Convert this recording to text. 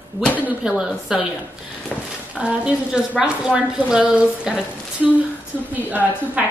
With the new pillows. So yeah. These are just Ralph Lauren pillows. Got a two pack.